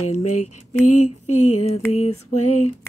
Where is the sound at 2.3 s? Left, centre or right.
Left.